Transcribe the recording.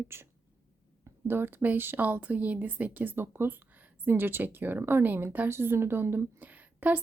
3, 4, 5, 6, 7, 8, 9 zincir çekiyorum. Örneğimin ters yüzünü döndüm. Ters